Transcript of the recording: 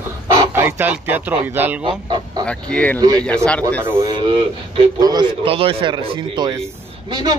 Ahí está el Teatro Hidalgo, aquí en Bellas Artes. Todo ese recinto es.